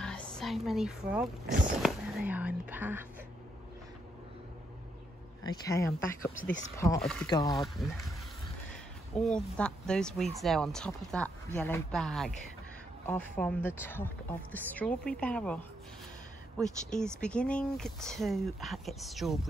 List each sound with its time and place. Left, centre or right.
0.0 s speech: centre
1.4 s speech: right
1.8 s speech: centre
5.4 s speech: centre
7.2 s speech: centre
9.1 s speech: centre